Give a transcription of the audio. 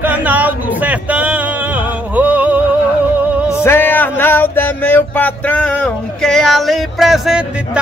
Canal do Sertão. Oh. Zé Arnaldo é meu patrão, que ali presente tá.